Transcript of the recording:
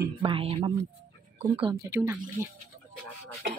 Bài mâm cúng cơm cho chú Năm nha.